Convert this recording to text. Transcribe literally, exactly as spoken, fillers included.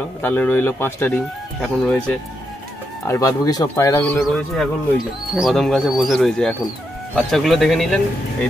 তাহলে রইলো পাঁচটা ডিম এখন রয়েছে। আর বাদ বাকি সব পায়রাগুলো রয়েছে এখন রয়েছে কদম গাছে বসে রয়েছে এখন। বাচ্চাগুলো দেখে নিলেন, এই।